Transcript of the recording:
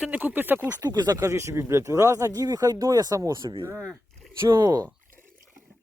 Ти не купиш таку штуку, закажи собі, блядь. Раз надів і хай доє само собі. Чого?